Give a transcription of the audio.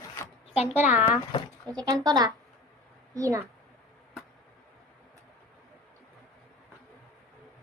Sikan ko na. Sikan ko na. Yun na.